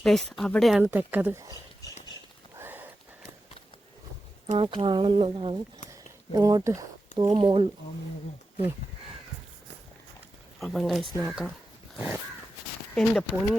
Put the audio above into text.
Guys, അവിടെയാണ് തെക്കത്. ആ കാണുന്നതാണ്. എങ്ങോട്ട് മോളിൽ. അപ്പം ഗൈസ് നോക്കാം. എന്റെ പൊന്ന്.